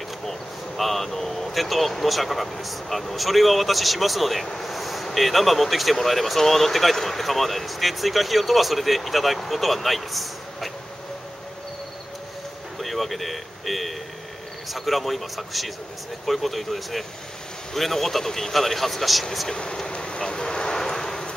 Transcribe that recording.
ども、店頭納車価格です。書類はお渡ししますので、ナンバー持ってきてもらえればそのまま乗って帰ってもらって構わないです。で、追加費用とはそれでいただくことはないです。はい。というわけで、桜も今咲くシーズンですね。こういうこと言うとですね、売れ残った時にかなり恥ずかしいんですけど、